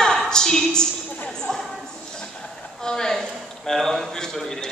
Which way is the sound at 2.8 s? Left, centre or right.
Centre.